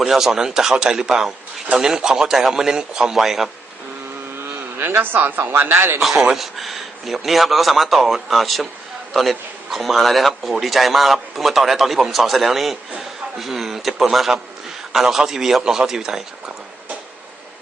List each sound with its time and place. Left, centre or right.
0.0 s a man's voice: centre
4.9 s speech: right
6.0 s a man's voice: centre